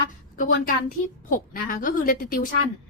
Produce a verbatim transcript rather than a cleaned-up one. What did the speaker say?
กระบวนการที่ หก นะคะ ก็คือ restitution.